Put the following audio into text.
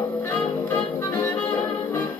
(no speech)